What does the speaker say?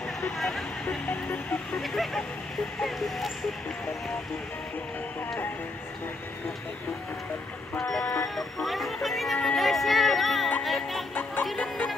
Garcia!